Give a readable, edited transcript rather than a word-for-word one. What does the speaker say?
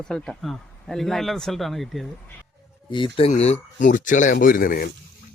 റിസൾട്ടാണ്. എനിക്ക് നല്ല റിസൾട്ടാണ് കിട്ടിയത്. ഈ തെങ്ങ് മുറിച്ച് കളയാൻ പോയിരുന്നേനെ ഞാൻ.